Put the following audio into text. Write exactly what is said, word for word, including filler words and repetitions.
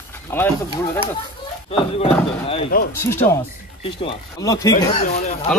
আমাদের তো ঘুরবে তাই তো? সিস্টেম মাছ, সিস্টেম মাছ। हम लोग ठीक है।